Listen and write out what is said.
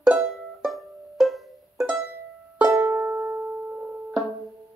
(no speech)